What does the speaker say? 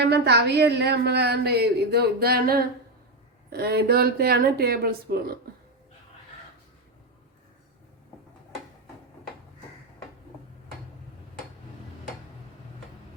തവിയല്ല, നമ്മൾ ഇതാണ്, ഇതുപോലത്തെയാണ് table spoon.